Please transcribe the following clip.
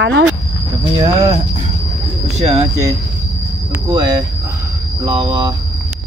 Nó bây giờ bây giờ chị cô ấy lò.